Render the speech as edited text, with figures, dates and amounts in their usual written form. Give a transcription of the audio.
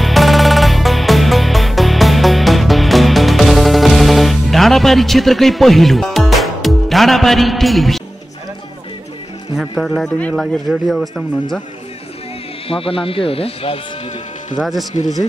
डाँडापारी क्षेत्रकै पहिलो डाँडापारी टेलिभिजन। यहाँ प्याराग्लाइडिङको लागि रेडी अवस्थामा हुनुहुन्छ। उहाँको नाम के हो रे? राजेश गिरीजी।